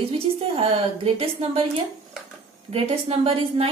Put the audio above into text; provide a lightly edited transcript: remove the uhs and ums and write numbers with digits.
Which is the greatest number here? Greatest number is 9.